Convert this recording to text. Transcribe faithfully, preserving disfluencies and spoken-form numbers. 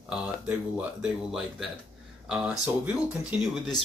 Uh, they will, uh, they will like that. Uh, so we will continue with this.